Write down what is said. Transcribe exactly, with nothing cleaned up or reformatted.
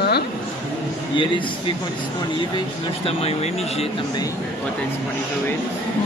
E eles ficam disponíveis nos tamanho M G também, pode ter disponível eles.